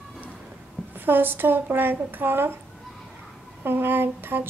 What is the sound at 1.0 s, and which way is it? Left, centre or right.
A woman's voice, right.